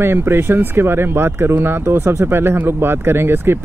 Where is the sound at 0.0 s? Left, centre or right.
Right.